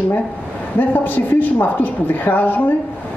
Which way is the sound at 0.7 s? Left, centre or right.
Left.